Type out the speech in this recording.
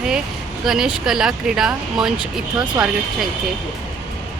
आहे गणेश कला क्रीडा मंच इथं स्वारगेटच्या इथे.